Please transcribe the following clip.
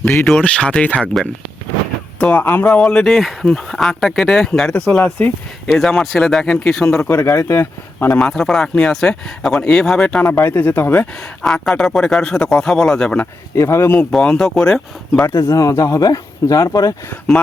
ভিডিওর সাথেই থাকবেন। তো আমরা অলরেডি আখটা কেটে গাড়িতে চলে আসছি। এই যে আমার ছেলে দেখেন কি সুন্দর করে গাড়িতে মানে মাথার উপর আখ নিয়ে আসে। এখন এইভাবে টানা বাড়িতে যেতে হবে। আখ কাটার পরে কারোর সাথে কথা বলা যাবে না, এভাবে মুখ বন্ধ করে বাড়িতে যাওয়া হবে। যাওয়ার পরে মা।